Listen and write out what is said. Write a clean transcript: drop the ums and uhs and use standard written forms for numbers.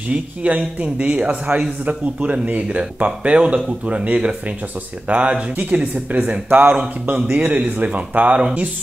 Indique a entender as raízes da cultura negra, o papel da cultura negra frente à sociedade, o que eles representaram, que bandeira eles levantaram. Isso.